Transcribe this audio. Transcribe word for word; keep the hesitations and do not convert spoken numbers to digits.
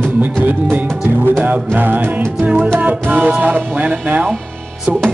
We couldn't make do without nine. But Pluto's not a planet now, so.